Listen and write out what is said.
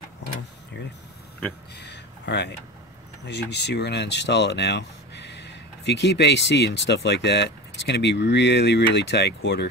Oh, you ready? Yeah. All right. As you can see, we're going to install it now. If you keep AC and stuff like that, it's going to be really, really tight quarter.